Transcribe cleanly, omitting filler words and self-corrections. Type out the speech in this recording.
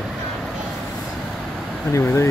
Anyway, there you